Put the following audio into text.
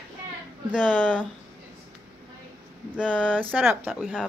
The setup that we have.